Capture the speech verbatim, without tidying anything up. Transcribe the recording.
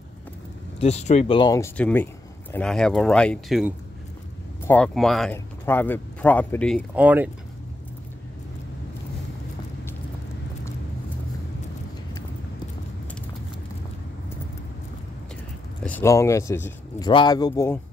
This street belongs to me, and I have a right to park my private property on it. As long as it's drivable.